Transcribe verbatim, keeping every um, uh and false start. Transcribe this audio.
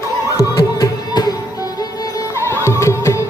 (no speech)